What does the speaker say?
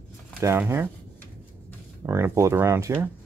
Down here. And we're going to pull it around here.